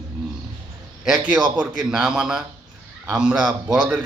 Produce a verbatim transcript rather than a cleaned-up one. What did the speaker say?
একে অপরকে না মানা, আমরা বড়দের।